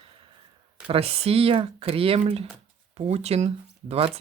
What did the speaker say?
Росія, Кремль, Путін. 20.